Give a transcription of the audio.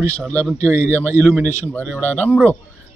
टुरिस्टहरूलाई पनि त्यो एरियामा इलुमिनेसन भएर एउटा राम्रो।